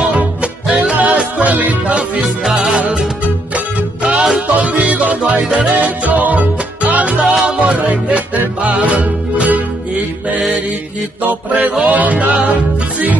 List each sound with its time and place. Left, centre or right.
0.7 s music: centre
0.9 s music: right
2.2 s music: centre
2.8 s music: centre
7.2 s music: centre
11.9 s music: right
12.3 s music: centre